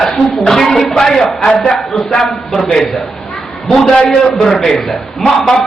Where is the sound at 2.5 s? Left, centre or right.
Centre.